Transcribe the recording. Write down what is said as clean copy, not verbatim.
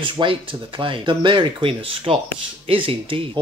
Weight to the claim that Mary Queen of Scots is indeed